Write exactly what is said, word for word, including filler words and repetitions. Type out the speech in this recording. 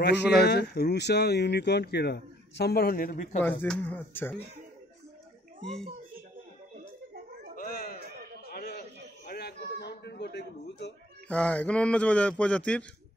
ভুল বলা হয়েছে। রুশা ইউনিকর্ন কেরা সাম্বার হর্ন, এটা বিখ্যাত। আচ্ছা। হ্যাঁ, এগুলো অন্য প্রজাতির।